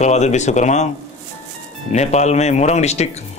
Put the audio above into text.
बहादुर विश्वकर्मा, नेपाल में मोरंग डिस्ट्रिक्ट।